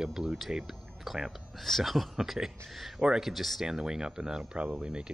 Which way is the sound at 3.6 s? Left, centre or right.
Centre.